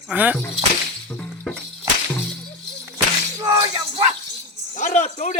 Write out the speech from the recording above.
ஆ. யாரா தோடி?